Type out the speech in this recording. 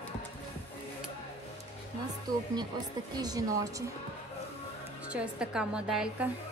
Наступні ось такі жіночі. Ще ось така моделька.